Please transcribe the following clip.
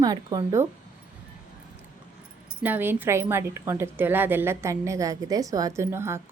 ಮಾಡಿಕೊಂಡು ನಾವೇನು ಫ್ರೈ ಮಾಡಿ ಇಟ್ಕೊಂಡಿರ್ತೀವಲ್ಲ, ಅದೆಲ್ಲ ತಣ್ಣಗಾಗಿದೆ. ಸೊ ಅದನ್ನು.